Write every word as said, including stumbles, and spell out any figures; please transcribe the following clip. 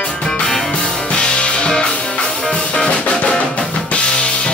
(no speech)